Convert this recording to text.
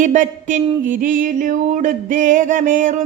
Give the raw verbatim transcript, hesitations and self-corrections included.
ടിബറ്റിൻ ഗിരിയിലൂടുദ്വേഗമേറും.